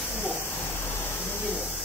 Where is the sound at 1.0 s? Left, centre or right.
Left.